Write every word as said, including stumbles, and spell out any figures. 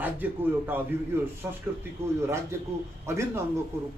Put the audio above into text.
राज्यको एउटा अभि यो संस्कृतिको, यो राज्यको अभिन्न अङ्गको रूप।